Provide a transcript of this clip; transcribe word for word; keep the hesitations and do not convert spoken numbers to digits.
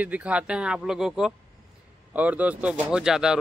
दिखाते हैं आप लोगों को। और दोस्तों बहुत ज़्यादा।